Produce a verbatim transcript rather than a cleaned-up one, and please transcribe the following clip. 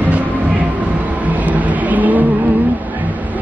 Mm.